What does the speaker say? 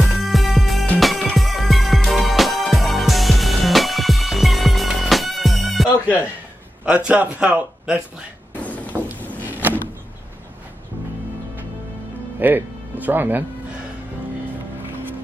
Okay, I tap out. Next play. Hey, what's wrong, man?